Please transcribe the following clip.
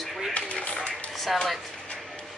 Green peas, salad.